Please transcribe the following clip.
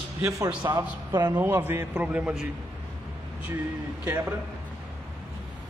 Reforçados para não haver problema de quebra.